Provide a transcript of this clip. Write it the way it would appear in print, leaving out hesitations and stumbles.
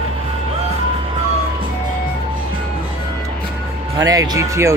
Pontiac GTO